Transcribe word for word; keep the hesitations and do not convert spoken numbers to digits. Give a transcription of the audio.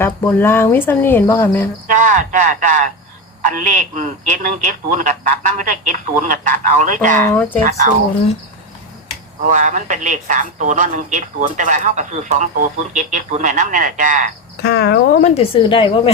กลับบนล่างมีซ้ำนี่เห็นบ่ค่ะแม่ จ้าจ้าจ้าอันเลขเจ็ดหนึ่งเจ็ดศูนย์ก็ตัดน้ำไม่ได้เจ็ดศูนย์ก็ตัดเอาเลย อ๋อ จ้า เจ็ด ตัดเอา ศูนย์ เพราะว่ามันเป็นเลขสามตัวเนาะหนึ่งเจ็ดศูนย์แต่ว่าเขาก็ซื้อสองตัวศูนย์เจ็ดเจ็ดศูนย์แม่น้ำเนี่ยแหละจ้า ค่ะ โอ้ มันจะซื้อได้บ่แม่